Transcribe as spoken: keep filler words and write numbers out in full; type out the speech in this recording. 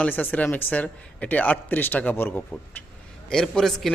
Mona Lisa সিরামিক্সের, এটি আটত্রিশ টাকা বর্গফুট। এরপরে স্ক্রিনে।